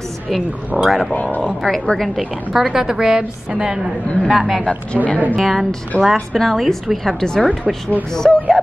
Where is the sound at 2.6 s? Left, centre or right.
Centre.